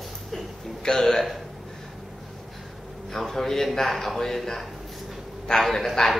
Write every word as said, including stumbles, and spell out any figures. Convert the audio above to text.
ฟิงเกอร์เลย เอาเท่าที่เล่นได้ เอาเท่าที่เล่นได้ ตายไหนก็ตายไป.